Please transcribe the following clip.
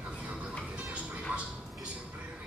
De materias primas que se emplean.